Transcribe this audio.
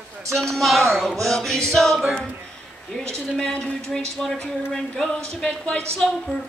Tomorrow we'll be sober. Here's to the man who drinks water pure and goes to bed quite slower.